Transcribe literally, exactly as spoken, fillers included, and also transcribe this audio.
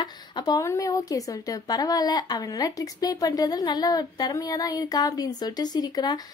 அப்போ அவனுமே ஓகே சொல்லிட்டு பரவாயில்ல அவன் நல்லா ட்ரிக்ஸ் ப்ளே பண்றதுல நல்ல திறமையா தான் இருக்கா அப்படின்னு சொல்லிட்டு சிரிக்கிறான்.